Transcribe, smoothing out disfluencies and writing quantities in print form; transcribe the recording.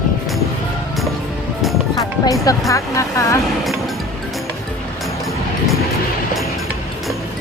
ผัดไปสักพักนะคะ